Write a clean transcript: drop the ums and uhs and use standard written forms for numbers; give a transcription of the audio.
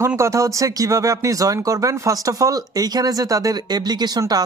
এখন কথা হচ্ছে কিভাবে আপনি জয়েন করবেন। First of all এইখানে যে তাদের অ্যাপ্লিকেশনটা